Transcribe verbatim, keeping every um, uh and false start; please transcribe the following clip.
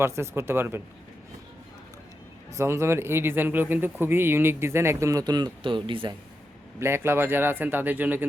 Purchase করতে পারবেন। জমজমের এই ডিজাইনগুলো কিন্তু খুবই ইউনিক ডিজাইন, একদম নতুনত্ব ডিজাইন। ব্ল্যাক লাভার যারা আছেন তাদের জন্য কিন্তু।